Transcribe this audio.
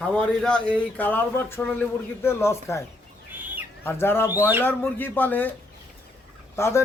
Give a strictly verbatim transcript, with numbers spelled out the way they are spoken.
খামারিরা এই colour bird সোনালী মুরগিতে লস খায়, আর যারা ব্রয়লার মুরগি পালে তাদের।